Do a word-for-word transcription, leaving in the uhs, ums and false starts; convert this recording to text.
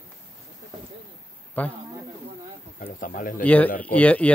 A los tamales le Y, echó el alcohol. y, y